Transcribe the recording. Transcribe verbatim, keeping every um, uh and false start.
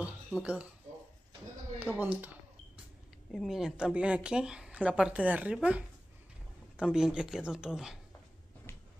Me quedó. Qué bonito. Y miren, también aquí, la parte de arriba, también ya quedó todo.